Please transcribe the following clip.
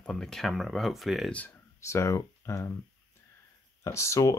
On the camera, but hopefully it is. So that's sort